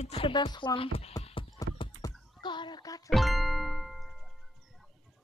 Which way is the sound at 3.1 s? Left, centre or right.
Centre.